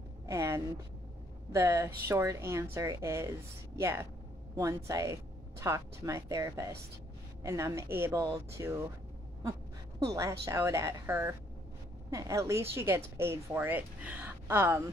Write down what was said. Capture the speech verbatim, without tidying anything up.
And the short answer is, yeah, once I talk to my therapist and I'm able to lash out at her. At least she gets paid for it. Um,